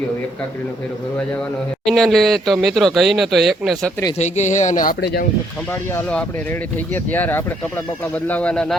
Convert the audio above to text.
એક કાકડીનો ફેરો ભરવા જવાનો છે. ફાઇનલી તો મિત્રો કહીને તો 1:37 થઈ ગઈ છે અને આપણે જવું છે ખંભાળિયા. હાલો, આપણે રેડી થઈ ગયા ત્યારે આપણે કપડાં બપડા બદલાવાના ના.